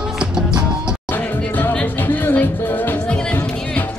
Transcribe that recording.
There's a method, just like an engineering.